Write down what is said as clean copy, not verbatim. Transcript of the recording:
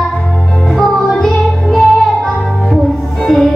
Будет небо, пусть.